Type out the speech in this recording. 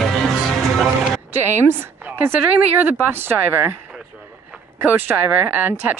James, considering that you're the bus driver, coach driver, and